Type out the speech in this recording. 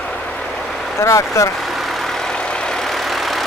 Трактор.